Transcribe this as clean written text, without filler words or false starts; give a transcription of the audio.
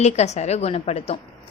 நெல்லிக்காய் சாறு குணப்படுத்தும்.